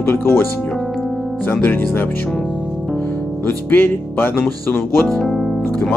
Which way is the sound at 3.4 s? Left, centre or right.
Left.